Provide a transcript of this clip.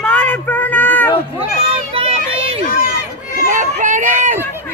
Come on, Inferno! Come on, Bobby! Come on, Inferno!